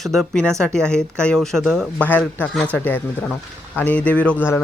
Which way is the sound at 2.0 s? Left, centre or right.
Left.